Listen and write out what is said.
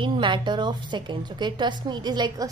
In matter of seconds. Okay, trust me, it is like a